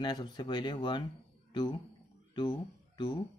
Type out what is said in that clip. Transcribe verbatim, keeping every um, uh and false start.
है सबसे पहले one two two two.